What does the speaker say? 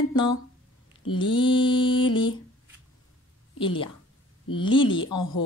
Maintenant, Lili. Il y a Lili en haut.